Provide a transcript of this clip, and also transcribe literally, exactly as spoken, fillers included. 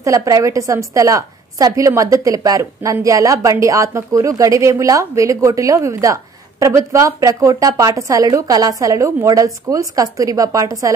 Private సంస్థల సభ్యులు మద్దతు తెలిపారు. నంద్యాల, బండి ఆత్మకూరు, గడివేముల, వెలుగోటులో వివిధ ప్రభుత్వ ప్రకోట పాఠశాలలు, కళాశాలలు, మోడల్ స్కూల్స్, కస్తూరిబా పాఠశాల.